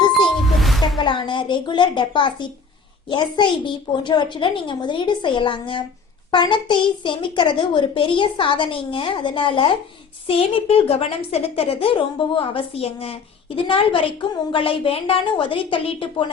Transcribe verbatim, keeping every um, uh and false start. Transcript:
சேமிப்பு திட்டங்களான regular deposit, SIP போன்றவற்றில் நீங்கள் முதலீடு செய்யலாங்க. பணத்தை சேமிக்கிறது ஒரு பெரிய சாதனைங்க. அதனால சேமிப்பில் கவனம் செலுத்துறது ரொம்பவும் அவசியங்க. இது நாள் வரைக்கும் உங்களை வேண்டான்னு உதறி தள்ளிட்டு போன.